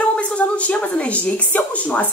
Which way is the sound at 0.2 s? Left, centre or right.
Left.